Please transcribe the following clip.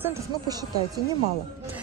Ну, посчитайте, немало.